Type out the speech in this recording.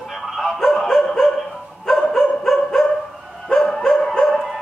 They were.